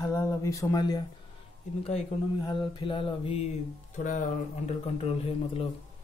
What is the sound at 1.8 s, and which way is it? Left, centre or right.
A man's voice, left.